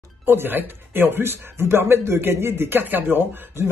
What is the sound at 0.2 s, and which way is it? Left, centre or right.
Speech, right.